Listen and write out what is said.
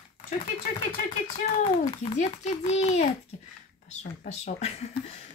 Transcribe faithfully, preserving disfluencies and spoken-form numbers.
Чуки, чуки, чуки, чуки, детки, детки. Пошел, пошел.